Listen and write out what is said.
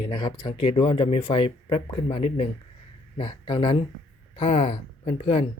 นะครับ สังเกตดูว่ามันจะมีไฟแป๊บขึ้นมานิดนึง นะดังนั้นถ้าเพื่อนๆ